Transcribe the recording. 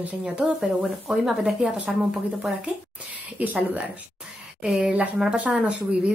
Enseño todo, pero bueno, hoy me apetecía pasarme un poquito por aquí y saludaros. La semana pasada no subí vídeo.